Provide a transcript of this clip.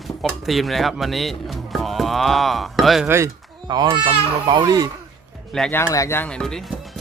ครบทีมเลยครับวันนี้อ๋อ เฮ้ยเฮ้ยเอาทำเบาๆดิ แหลกยังแหลกยังไหนดูดิ